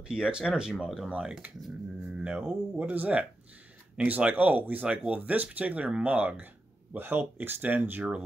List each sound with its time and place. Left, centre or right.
0.1 s speech: centre
0.8 s speech: centre
1.1 s speech: centre; by 8.1 s right